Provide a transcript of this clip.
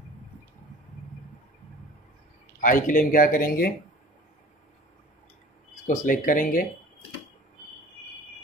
आई के लिए हम क्या करेंगे, इसको सिलेक्ट करेंगे।